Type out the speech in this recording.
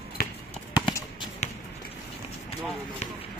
No, no, no.